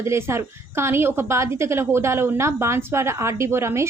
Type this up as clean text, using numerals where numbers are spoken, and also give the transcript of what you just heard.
వదిలేశారు. కానీ ఒక బాధ్యత గల హోదాలో ఉన్న బాన్సువాడ ఆర్డీఓ రమేష్.